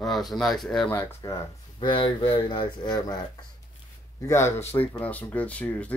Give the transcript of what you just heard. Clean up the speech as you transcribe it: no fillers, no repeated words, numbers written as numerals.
Oh, it's a nice Air Max, guys. Very, very nice Air Max. You guys are sleeping on some good shoes.